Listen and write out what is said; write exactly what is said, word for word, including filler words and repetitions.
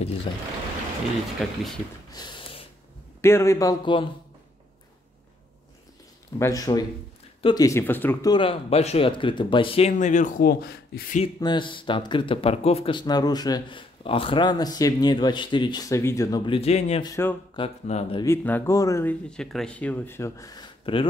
Дизайн. Видите, как висит. Первый балкон большой. Тут есть инфраструктура, большой открытый бассейн наверху, фитнес, там открытая парковка снаружи, охрана семь дней, двадцать четыре часа, видеонаблюдение, все как надо. Вид на горы, видите, красиво все. Природа.